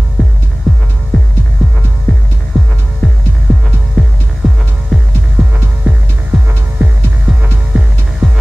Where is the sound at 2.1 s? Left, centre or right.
Left.